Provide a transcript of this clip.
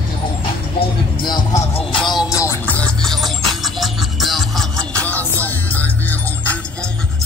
Now I'm hot hoes all on me. Back then, hoes didn't want me. Now I'm hot hoes all on me. Back then, hoes didn't want me.